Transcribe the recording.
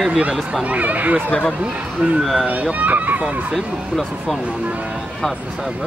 Det blir veldig spennende. Hun har skrevet bok om jakta etter faren sin, og hvordan hun fant han her fra Sæbø.